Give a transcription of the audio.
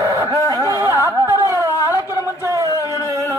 ಅಯ್ಯಯ್ಯ, ಹತ್ತರ ಹೇಳು, ಅಳಕಿನ ಮುಂಚೆ ಹೇಳು.